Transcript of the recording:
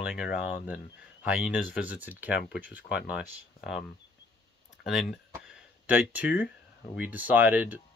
Around, and hyenas visited camp, which was quite nice. And then day two, we decided